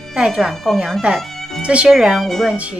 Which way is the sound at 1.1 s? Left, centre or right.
Right.